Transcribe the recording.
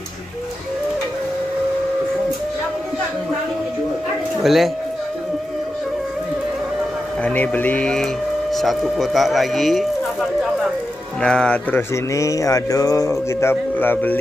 Boleh. Nah, ini beli satu kotak lagi. Nah, terus ini ado kita lah beli.